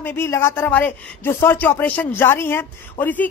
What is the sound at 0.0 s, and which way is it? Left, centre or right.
Speech, centre.